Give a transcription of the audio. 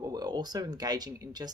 But we're also engaging in just